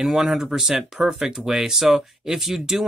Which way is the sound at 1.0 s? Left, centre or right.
Right.